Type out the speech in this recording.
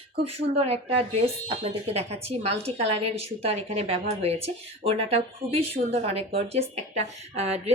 খুব সুন্দর একটা ড্রেস আপনাদেরকে দেখাচ্ছি। মাল্টি কালারের সুতার এখানে ব্যবহার হয়েছে। ওড়নাটাও খুবই সুন্দর, অনেক গর্জিয়াস একটা ড্রেস।